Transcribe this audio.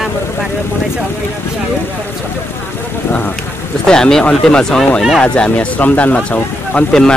कामहरूको बारेमा मलाई चाहिँ अपडेट थियो तर छ। जस्तै हामी अन्त्यमा छौँ होइन, आज हामी यहाँ श्रमदानमा छौँ। अन्त्यमा।